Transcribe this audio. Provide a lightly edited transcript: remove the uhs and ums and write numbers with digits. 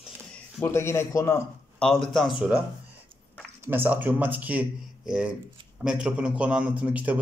Burada yine konu aldıktan sonra mesela atıyorum Mat 2 Metropol'ün konu anlatımı kitabı.